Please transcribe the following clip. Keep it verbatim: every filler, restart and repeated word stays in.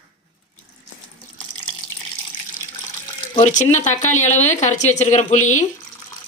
ஒரு சின்ன தக்காளி அளவு கரைச்சி வச்சுருக்கிறேன் புளி.